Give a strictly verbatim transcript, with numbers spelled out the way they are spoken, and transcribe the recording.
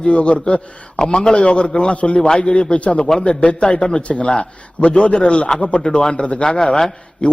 யோகம் இருக்கு, மங்கள யோகம் இருக்குலாம் சொல்லி வாய்க்கடியே பேச்சு அந்த குழந்தை டெத் ஆயிட்டான்னு வச்சுங்களேன், அப்ப ஜோதிடர்கள் அகப்பட்டுடுவான்றதுக்காக.